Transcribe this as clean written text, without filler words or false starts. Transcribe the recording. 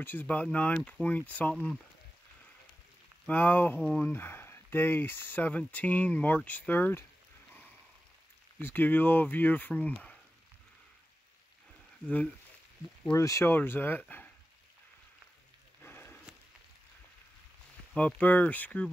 Which is about 9 point something mile on day 17, March 3rd. Just give you a little view from where the shelter's at. Up there, Screw.